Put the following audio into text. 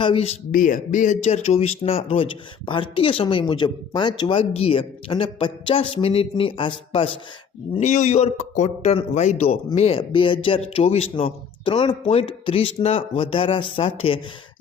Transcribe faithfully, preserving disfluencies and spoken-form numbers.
અઠ્ઠાવીસ બે બે હજાર ચોવીસના રોજ ભારતીય સમય મુજબ પાંચ વાગ્યે અને પચાસ મિનિટની આસપાસ New York cotton વાયદો મે બે હજાર ચોવીસનો ત્રણ પોઈન્ટ ત્રીસના વધારા સાથે.